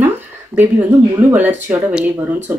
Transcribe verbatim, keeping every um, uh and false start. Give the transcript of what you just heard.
Baby வந்து முழு வளர்ச்சியோட வெளியே வரும்னு சொல்லி.